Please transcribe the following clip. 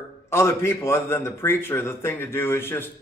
Other people, other than the preacher, the thing to do is just